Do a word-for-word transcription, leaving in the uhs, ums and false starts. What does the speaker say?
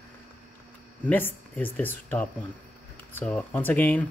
missed is this top one. So once again,